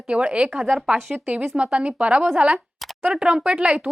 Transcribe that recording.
केवळ 1523 मतांनी पराभव झाला, तर ट्रम्पेटला इथून.